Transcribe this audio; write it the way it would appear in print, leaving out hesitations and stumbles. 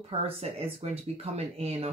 Person is going to be coming in.